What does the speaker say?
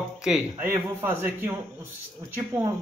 Ok. Aí eu vou fazer aqui um tipo.